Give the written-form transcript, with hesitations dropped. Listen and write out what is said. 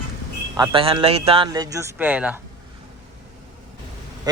आता ह्यांना इथं आणले ज्यूस प्यायला.